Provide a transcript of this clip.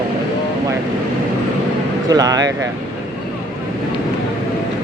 ทำไม คือหลายแท้